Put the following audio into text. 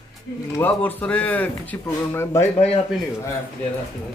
ନୂଆ ବର୍ଷରେ କିଛି ପ୍ରୋଗ୍ରାମ ନାହିଁ ଭାଇ। ଭାଇ, happy new year.